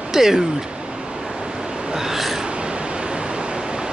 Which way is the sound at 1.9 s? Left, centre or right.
Centre.